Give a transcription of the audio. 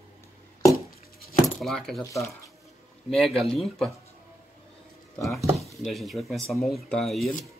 A placa já tá mega limpa, tá? E a gente vai começar a montar ele.